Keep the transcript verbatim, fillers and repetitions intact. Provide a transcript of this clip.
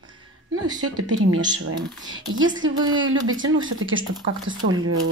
Ну и все это перемешиваем. Если вы любите, ну, все-таки, чтобы как-то соль